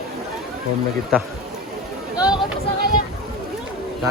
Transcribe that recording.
Home na kita.